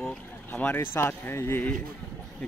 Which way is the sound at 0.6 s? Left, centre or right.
Left.